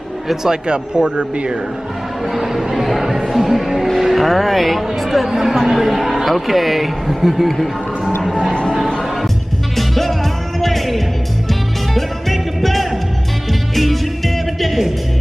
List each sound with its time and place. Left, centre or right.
0.7 s a man's voice: right
2.3 s speech: centre
7.5 s music: centre
9.8 s music: centre